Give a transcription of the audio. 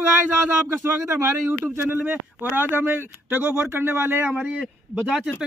Guys, आज आपका स्वागत है हमारे YouTube channel में। और आज हमें tug of war करने वाले हैं हमारी बजाज चेतक।